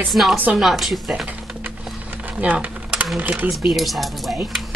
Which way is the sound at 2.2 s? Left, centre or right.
Right.